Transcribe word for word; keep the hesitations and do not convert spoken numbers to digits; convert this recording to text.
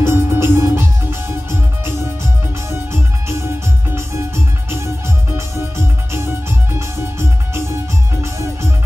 (no speech)